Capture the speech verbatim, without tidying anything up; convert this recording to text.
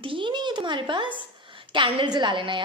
दिए नहीं है तुम्हारे पास? कैंडल जला लेना यार।